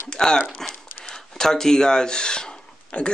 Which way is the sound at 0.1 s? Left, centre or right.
Centre.